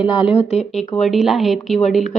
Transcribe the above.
आले होते. एक वडील आहेत की वडील.